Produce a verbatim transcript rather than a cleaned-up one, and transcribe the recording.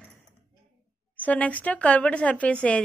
So next curved surface area.